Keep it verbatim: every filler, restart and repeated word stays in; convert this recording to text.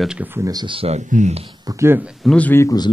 Elétrica foi necessária. Hum. Porque nos veículos